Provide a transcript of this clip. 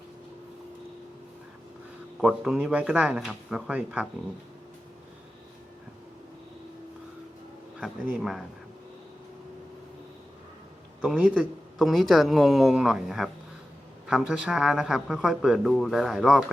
กดตรงนี้ไว้ก็ได้นะครับ แล้วค่อยพับอย่างนี้ พับไอ้นี่มานะครับ ตรงนี้จะงงๆหน่อยนะครับ ทำช้าๆนะครับ ค่อยๆเปิดดูหลายๆรอบ